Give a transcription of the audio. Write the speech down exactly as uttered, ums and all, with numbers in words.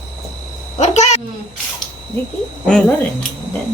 দেখি।